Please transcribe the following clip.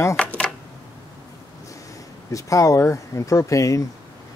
Now is power and propane.